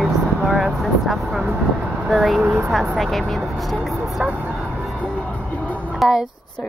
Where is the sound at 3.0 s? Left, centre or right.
Centre.